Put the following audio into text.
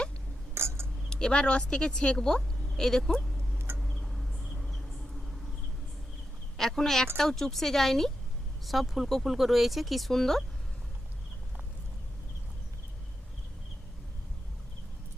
এবার রস থেকে ছেঁকবো। এই দেখুন, এখনও একটাও চুপসে যায়নি, সব ফুলকো ফুলকো রয়েছে, কি সুন্দর।